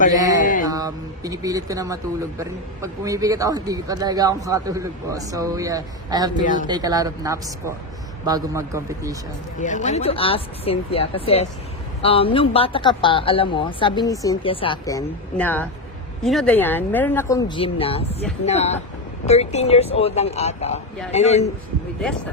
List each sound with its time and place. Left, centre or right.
0.1 s a man's voice: centre
6.4 s speech: left
6.7 s a man's voice: centre
9.6 s a woman's voice: left